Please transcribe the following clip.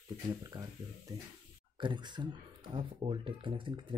कितने प्रकार के होते हैं। Connection of voltage, connection कितने।